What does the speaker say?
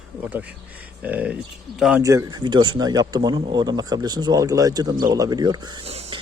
Orada daha önce videosunu yaptım onun. Oradan bakabilirsiniz. O algılayıcıdan da olabiliyor.